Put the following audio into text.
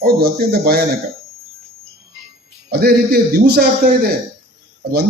ಹೌದು, ಅತ್ಯಂತ ಭಯಾನಕ. ಅದೇ ರೀತಿ ದಿವಸ ಆಗ್ತಾ ಇದೆ. ಅದು.